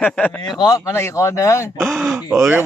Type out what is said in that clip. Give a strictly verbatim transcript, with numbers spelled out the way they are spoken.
มีครบมันอีกคนนึง โอเค.